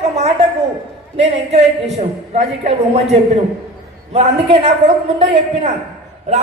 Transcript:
మాటకు నేను ఎంకరేజ్ చేశాను, రాజకీయాలు పోమని చెప్పినాం. మరి అందుకే నా కొడుకు ముందే చెప్పిన.